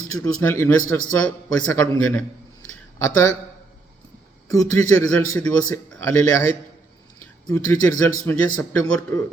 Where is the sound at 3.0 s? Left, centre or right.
Centre.